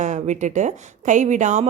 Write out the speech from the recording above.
விட்டுட்டு கைவிடாமல்.